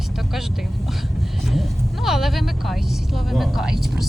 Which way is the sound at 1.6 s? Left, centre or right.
Centre.